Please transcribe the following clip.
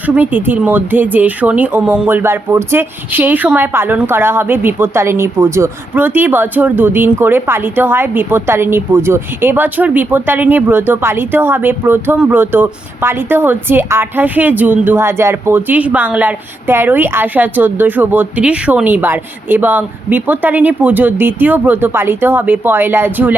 দশমী তিথির মধ্যে যে শনি ও মঙ্গলবার পড়ছে সেই সময় পালন করা হবে বিপত্তারিণী পুজো। প্রতি বছর দুদিন করে পালিত হয় বিপত্তারিণী পুজো। এবছর বিপত্তারিণী ব্রত পালিত হবে। প্রথম ব্রত পালিত হচ্ছে 28শে জুন 2025 বাংলার 13ই আষাঢ় 1432 শনিবার এবং বিপত্তারিণী পুজোর দ্বিতীয় ব্রত পালিত হবে 1 জুলাই।